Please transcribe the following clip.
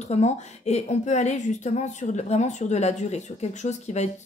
Autrement, et on peut aller justement vraiment sur de la durée, sur quelque chose qui va être